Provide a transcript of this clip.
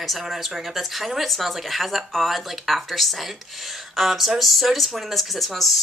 When I was growing up, that's kind of what it smells like. It has that odd, like, after scent. So I was so disappointed in this because it smells